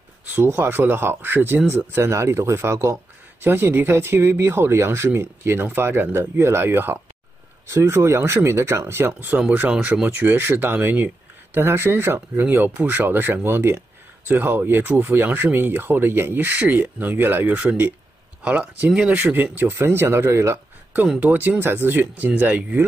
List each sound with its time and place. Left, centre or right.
0.3 s speech: right
2.0 s speech: right
9.7 s speech: centre
10.0 s speech: right
19.1 s speech: right
21.2 s speech: right